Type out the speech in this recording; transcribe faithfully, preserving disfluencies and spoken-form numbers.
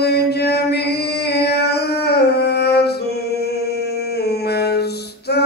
جميعا ثم.